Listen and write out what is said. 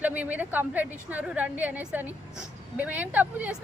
ఇట్లా మీ మీద కంప్లైంట్ ఇచ్చినారు రండి అనేసి అని. మేమేం తప్పు చేసినాం?